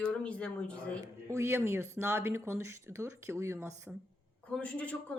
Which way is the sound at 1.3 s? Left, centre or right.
Right.